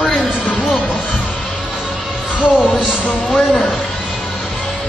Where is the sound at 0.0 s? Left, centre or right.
Centre.